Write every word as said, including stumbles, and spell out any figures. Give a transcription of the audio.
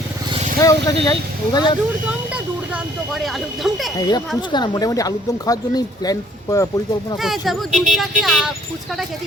হ্যাঁ, ওর কাছে যাই, ওর কাছে। আলুর দমটা দুর্দান্ত করে, আলুর দমটা। হ্যাঁ, এরা ফুচকা না, মোটামুটি আলুর দম খাওয়ার জন্যই প্ল্যান পরিকল্পনা করছে। হ্যাঁ, তারপর দুধ চা খেয়ে আ, ফুচকাটা খেতে।